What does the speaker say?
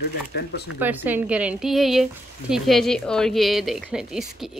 110% percent guarantee है ये, ठीक है जी। और ये देख लें जी, इसकी।